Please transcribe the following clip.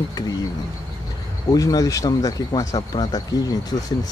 Incrível. Hoje nós estamos aqui com essa planta aqui, gente. Se você não